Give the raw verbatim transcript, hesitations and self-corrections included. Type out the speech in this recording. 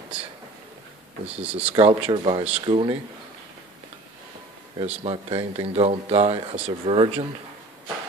This is a sculpture by Scooney. Here's my painting, Don't Die as a Virgin.